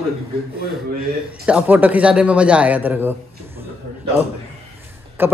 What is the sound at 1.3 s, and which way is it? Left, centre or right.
A man's voice, centre.